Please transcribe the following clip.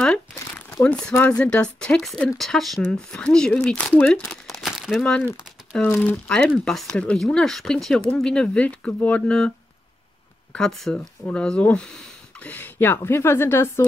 Und zwar sind das Tags in Taschen. Fand ich irgendwie cool, wenn man Alben bastelt. Und Juna springt hier rum wie eine wild gewordene Katze oder so. Ja, auf jeden Fall sind das so.